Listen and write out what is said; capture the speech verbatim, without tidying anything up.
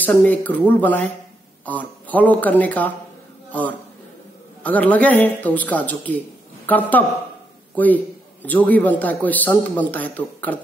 में एक रूल बनाए और फॉलो करने का, और अगर लगे हैं तो उसका जो कि कर्तव्य, कोई जोगी बनता है, कोई संत बनता है तो कर्तव्य।